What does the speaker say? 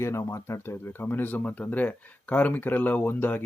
ನಾವು ಮಾತನಾಡ್ತಾ ಇದ್ವಿ. ಕಮ್ಯುನಿಸಮ್ ಅಂತಂದರೆ ಕಾರ್ಮಿಕರೆಲ್ಲ ಒಂದಾಗಿ.